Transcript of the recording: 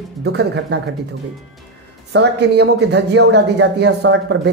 दुखद घटना घटित हो गई। सड़क के नियमों की धज्जियां उड़ा दी जाती है। सड़क पर।